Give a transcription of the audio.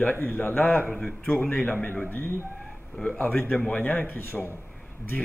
Il a l'art de tourner la mélodie avec des moyens qui sont